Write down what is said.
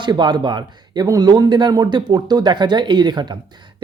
বারবার এবং লোন দেনার মধ্যে পড়তেও দেখা যায় এই রেখাটা।